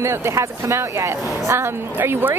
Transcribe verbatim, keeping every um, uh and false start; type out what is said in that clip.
It hasn't come out yet. Um, are you worried?